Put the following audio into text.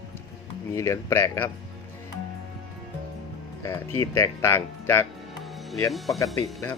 มีเหรียญแปลกนะครับ ที่แตกต่างจาก เหรียญปกตินะครับ